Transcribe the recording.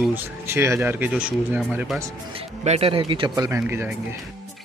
Shoes 6000 के जो shoes हैं हमारे पास, बेटर है कि चप्पल पहन के जाएंगे।